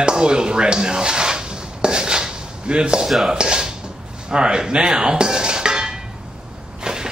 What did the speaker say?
That oil's red now. Good stuff. All right, now.